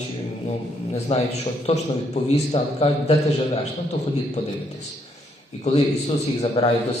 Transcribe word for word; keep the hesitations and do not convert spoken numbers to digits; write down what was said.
Ну, не знають, що точно відповісти, але кажуть: "Де ти живеш?" "Ну, то ходіть подивитись". І коли Ісус їх забирає до